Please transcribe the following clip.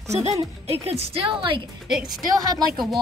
So then it could still like, it still had like a wall.